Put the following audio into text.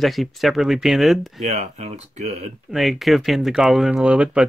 It's actually separately painted. Yeah, and it looks good. They could have painted the goggles in a little bit, but